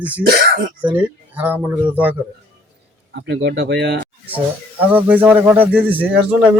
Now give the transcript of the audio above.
দিছি, জানি হারা আমার দোয়া করে। আপনি গড্ডা পাইয়া আজাদ ভাই যে আমার ঘরটা দিয়ে দিছে, এর জন্য আমি।